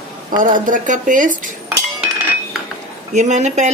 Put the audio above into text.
और अदरक का पेस्ट। ये मैंने पहले।